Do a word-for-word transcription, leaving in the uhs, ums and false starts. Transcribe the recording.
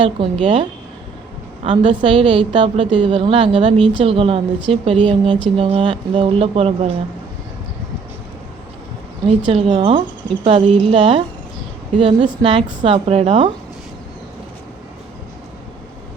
இருக்கும் இங்கே. அந்த சைடு எய்த்தாப்புல தெரியுது பாருங்களா, அங்கே தான் நீச்சல் குளம் வந்துச்சு. பெரியவங்க சின்னவங்க இந்த உள்ளே போகிற பாருங்க நீச்சல் குளம். இப்போ அது இல்லை. இது வந்து ஸ்நாக்ஸ் சாப்பிட்ற இடம்.